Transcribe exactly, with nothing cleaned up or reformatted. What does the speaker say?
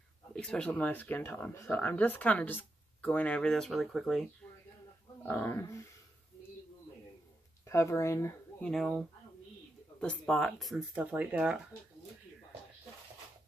especially my skin tone. So I'm just kind of just going over this really quickly. Um, covering, you know, the spots and stuff like that.